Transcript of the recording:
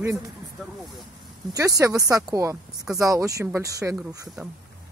Блин, ничего себе высоко, сказал, очень большие груши там.